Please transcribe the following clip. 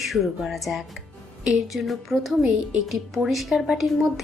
শুরু করা যাক। এর জন্য প্রথমেই একটি পরিষ্কার বাটির মধ্যে